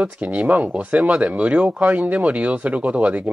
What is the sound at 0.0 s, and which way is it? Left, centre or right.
Speech, right.